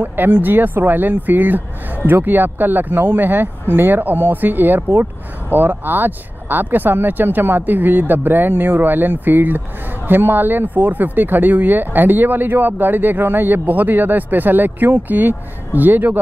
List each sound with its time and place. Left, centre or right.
0.0 s speech: right